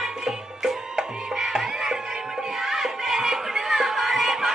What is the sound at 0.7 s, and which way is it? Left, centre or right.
Music, centre.